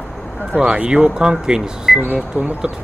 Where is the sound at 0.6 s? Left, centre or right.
Centre.